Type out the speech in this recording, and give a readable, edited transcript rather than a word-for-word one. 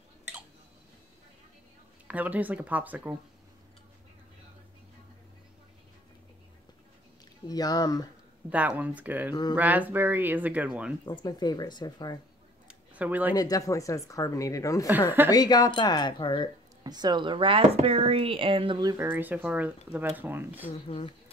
That one tastes like a popsicle. Yum. That one's good. Raspberry is a good one. That's my favorite so far. So we like, and it definitely says carbonated on the front. We got that part. So the raspberry and the blueberry so far are the best ones.